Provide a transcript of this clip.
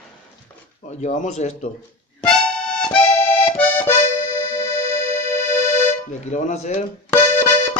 Llevamos esto. Y aquí lo van a hacer.